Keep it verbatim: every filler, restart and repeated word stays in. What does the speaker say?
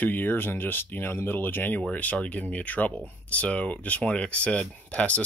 Two years, and just, you know, in the middle of January, it started giving me a trouble. So just wanted to, like I said, pass this.